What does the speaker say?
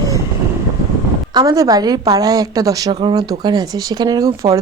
আমাদের বাড়ির পাড়ায় একটা দশকর্মার দোকান আছে, সেখানে এরকম।